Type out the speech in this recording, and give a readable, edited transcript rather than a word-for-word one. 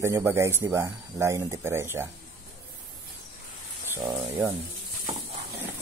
Kita nyo ba guys, di ba? Layo ng diferensya. So, yun.